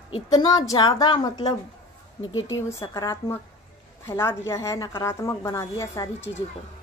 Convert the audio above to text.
इतना ज़्यादा मतलब निगेटिव सकारात्मक फैला दिया है, नकारात्मक बना दिया सारी चीज़ें को।